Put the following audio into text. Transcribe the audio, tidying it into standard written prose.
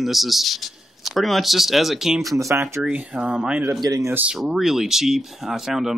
This is pretty much just as it came from the factory. I ended up getting this really cheap. I found it.